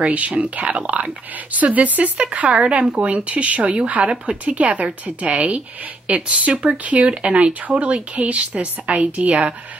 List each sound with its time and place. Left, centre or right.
0.0 s speech: right